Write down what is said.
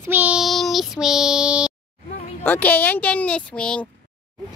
Swingy swing. Okay, I'm done this swing.